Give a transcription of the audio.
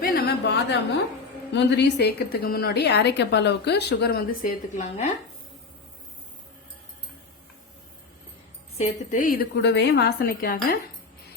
நம்ம பாதாமும் முந்திரியும் சேர்க்கறதுக்கு முன்னாடி அரை கப் அளவுக்கு சுகர் வந்து சேர்த்துக்கலாங்க. சேர்த்துட்டு இது கூடவே வாசனைக்காக